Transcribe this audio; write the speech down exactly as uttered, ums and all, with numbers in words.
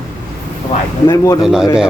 ถวาย ในหมด หลายๆแบบ